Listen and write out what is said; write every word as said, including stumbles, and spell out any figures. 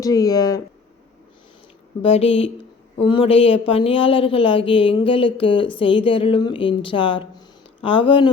படி உம்முடைய பணியாளர்களாகிய எங்களுக்குச் செய்தருளும் என்றார். அவனும்.